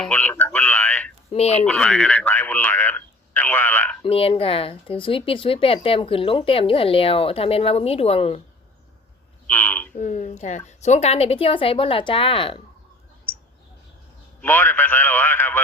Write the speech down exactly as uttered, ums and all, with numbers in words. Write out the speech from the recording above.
บุญบุญหลาย แม่น บุญหลายก็ได้หลายบุญหน่อยก็จังว่าล่ะ แม่นค่ะ ถึงซุยปิดซุยแปดแต้มขึ้นลงแต้มอยู่หั่นแหล้ว ถ้าแม่นว่าบ่มีดวง อืม อืมค่ะ สงกรานต์ได้ไปเที่ยวไสบ่ล่ะจ้า บ่ได้ไปไสหรอวะครับ